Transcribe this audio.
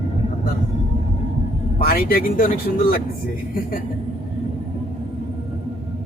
আপনার পানিটা কিন্তু অনেক সুন্দর লাগতেছে।